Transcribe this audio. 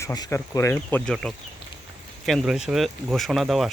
সংস্কার করে পর্যটক কেন্দ্র হিসেবে ঘোষণা দেওয়া।